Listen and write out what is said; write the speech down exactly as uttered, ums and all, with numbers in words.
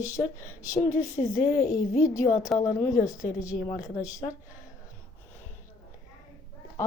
Şimdi size e, video hatalarını göstereceğim arkadaşlar.